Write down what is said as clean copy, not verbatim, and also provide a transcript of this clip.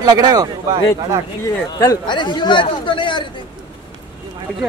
लग रहे हो। अरे चल। अरे शिव भाई, तुम तो नहीं आ रहे थे।